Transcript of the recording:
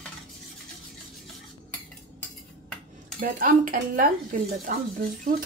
በጣም ቀላል ግን በጣም ብዙ።